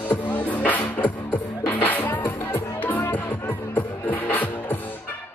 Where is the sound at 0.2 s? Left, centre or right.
Left.